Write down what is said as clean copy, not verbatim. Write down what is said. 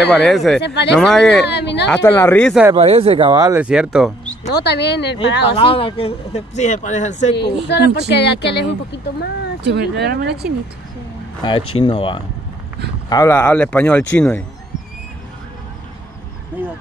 Se parece. Se parece Nomás que hasta en la risa se parece, cabal, es cierto. No, también el parado así. Que sí se parece al seco. Sí, solo porque aquel es un poquito más. Sí, pero era chinito. Ah, es chino, va. Habla español el chino.